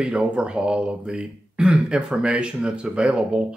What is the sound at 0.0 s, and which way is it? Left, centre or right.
Speech, centre.